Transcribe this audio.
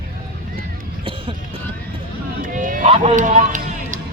Abu.